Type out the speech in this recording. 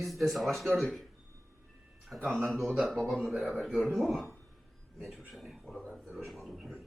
Biz de savaş gördük. Ha tamam, ben doğuda babamla beraber gördüm ama mecbur hani oralarda lojmanda oturuyorum.